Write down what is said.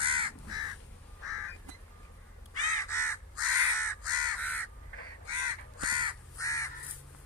(no speech)